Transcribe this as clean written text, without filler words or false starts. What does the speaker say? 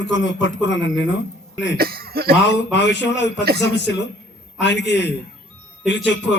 పట్టుకున్నాను నేను. మా విషయంలో అవి పెద్ద సమస్యలు. ఆయనకి వెళ్ళి చెప్పు.